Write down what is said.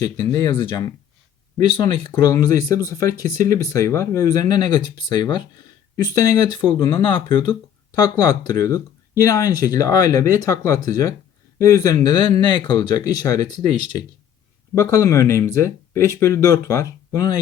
Şeklinde yazacağım. Bir sonraki kuralımızda ise bu sefer kesirli bir sayı var ve üzerinde negatif bir sayı var. Üstte negatif olduğunda ne yapıyorduk? Takla attırıyorduk. Yine aynı şekilde A ile B takla atacak ve üzerinde de N kalacak. İşareti değişecek. Bakalım örneğimize. 5 bölü 4 var. Bunun